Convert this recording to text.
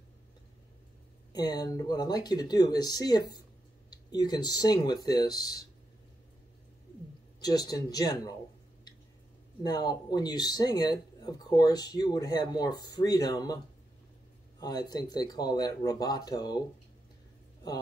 And what I'd like you to do is see if you can sing with this just in general. Now, when you sing it, of course, you would have more freedom. I think they call that rubato.